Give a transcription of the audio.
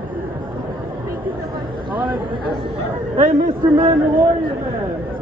Thank you so much. Hey, Mr. Mandalorian Man.